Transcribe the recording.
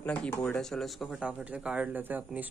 अपना कीबोर्ड है, चलो इसको फटाफट से काट लेते हैं अपनी।